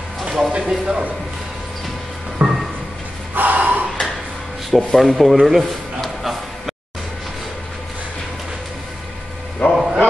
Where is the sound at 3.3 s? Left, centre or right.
Right.